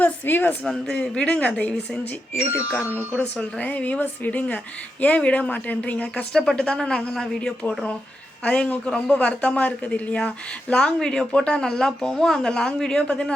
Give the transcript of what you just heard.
Viewers வந்து விடுங்க, தயவு செஞ்சு. யூடியூப்காரங்க கூட சொல்கிறேன், வீவர்ஸ் விடுங்க. ஏன் விட மாட்டேன்றீங்க? கஷ்டப்பட்டு தானே நாங்கள்லாம் வீடியோ போடுறோம். அது எங்களுக்கு ரொம்ப வருத்தமாக இருக்குது இல்லையா? லாங் வீடியோ போட்டால் நல்லா போவோம். அந்த லாங் வீடியோ பார்த்திங்கன்னா.